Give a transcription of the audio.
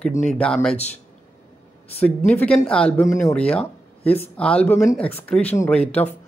Kidney damage. Significant albuminuria is albumin excretion rate of